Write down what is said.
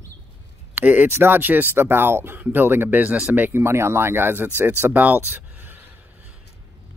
It's not just about building a business and making money online, guys. It's about